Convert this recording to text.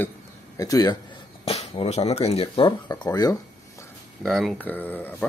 Itu ya urusannya ke injektor, ke coil, dan ke apa?